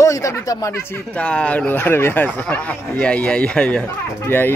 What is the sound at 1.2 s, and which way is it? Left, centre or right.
A man's voice, centre.